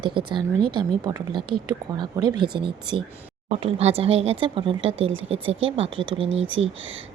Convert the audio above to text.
থেকে 4 মিনিট আমি পটলটাকে একটু কড়া করে ভেজে নিচ্ছি। পটল ভাজা হয়ে গেছে, পটলটা তেল থেকে ছেঁকে পাত্রে তুলে নিয়েছি।